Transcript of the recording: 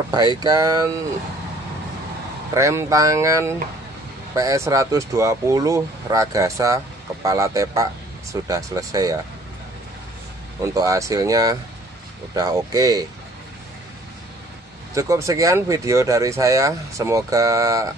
Perbaikan rem tangan PS 120 Ragasa kepala tepak sudah selesai ya. Untuk hasilnya udah oke. Cukup sekian video dari saya. Semoga